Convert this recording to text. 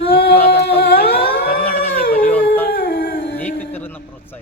ಮುಖ್ಯವಾದಂಥ ಉದ್ದೇಶ ಕನ್ನಡದಲ್ಲಿ ಬರೆಯುವಂಥ ಲೇಖಕರನ್ನು ಪ್ರೋತ್ಸಾಹಿಸ.